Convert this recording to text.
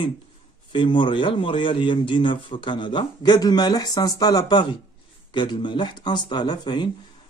في مونريال. مونريال هي مدينة في كندا. قاد المالح s'installe à Paris. قاد المالح t'installa فين؟